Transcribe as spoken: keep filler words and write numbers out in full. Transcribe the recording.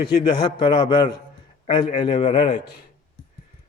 Şekilde hep beraber el ele vererek.